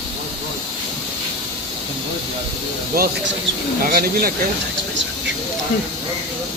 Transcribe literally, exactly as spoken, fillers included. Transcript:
বস, টাকা নিবি না ক্যাশ?